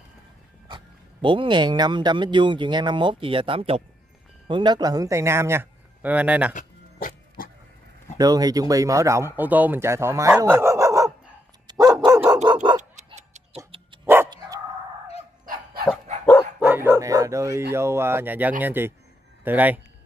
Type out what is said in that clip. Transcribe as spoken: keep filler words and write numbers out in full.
bốn nghìn năm trăm mét vuông, chiều ngang năm mươi mốt, chiều dài tám mươi. Hướng đất là hướng Tây Nam nha. Bên đây nè. Đường thì chuẩn bị mở rộng, ô tô mình chạy thoải mái luôn rồi. Đây đường này là đi vô nhà dân nha anh chị. Từ đây.